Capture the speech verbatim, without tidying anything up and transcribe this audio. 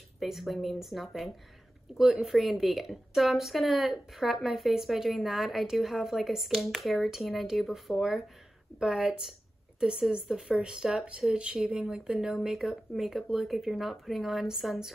Basically means nothing. Gluten-free and vegan. So I'm just gonna prep my face by doing that. I do have like a skincare routine I do before, but this is the first step to achieving like the no makeup makeup look if you're not putting on sunscreen.